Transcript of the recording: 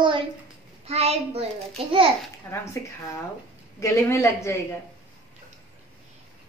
4, 5 बोलो, ठीक है? आराम से खाओ, गले में लग जाएगा।